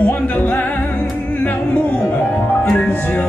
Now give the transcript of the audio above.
Wonderland, now move is your.